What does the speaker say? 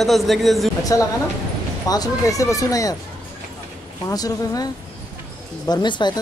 तो लेकिन अच्छा लगा ना, 5 रुपये पैसे वसूल हैं यार। 5 रुपये में बर्मीज पाइथन।